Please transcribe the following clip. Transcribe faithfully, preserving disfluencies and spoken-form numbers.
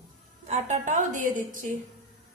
আটাটাও দিয়ে দিচ্ছি।